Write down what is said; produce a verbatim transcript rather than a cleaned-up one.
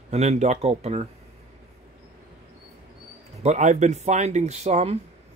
An induct opener. But I've been finding some.